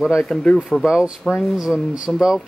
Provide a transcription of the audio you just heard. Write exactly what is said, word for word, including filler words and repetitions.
What I can do for valve springs and some valve.